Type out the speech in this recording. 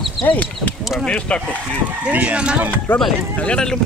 Hey. Para mí está cocido. Bien. Pruébale, agárrale un.